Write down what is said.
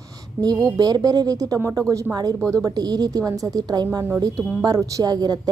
ನೀವು ಬೇರೆ ಬೇರೆ ರೀತಿ ಟೊಮೊಟೊ ಗೊಜ್ಜು ಮಾಡಿರ್ಬೋದು, ಬಟ್ ಈ ರೀತಿ ಒಂದ್ಸತಿ ಟ್ರೈ ಮಾಡಿ ನೋಡಿ, ತುಂಬ ರುಚಿಯಾಗಿರುತ್ತೆ.